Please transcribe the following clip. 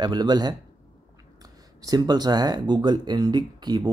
Available है। Simple सा है, Google Indic keyboard.